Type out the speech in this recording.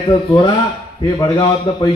चोरा हे भडगावातलं पैसे.